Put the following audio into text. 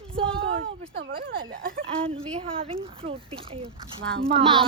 So good. പക്ഷെ നമ്മളെ കാണാനില്ല. And we having Frooti. അയ്യോ.